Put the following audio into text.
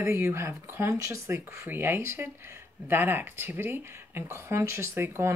You have consciously created that activity and consciously gone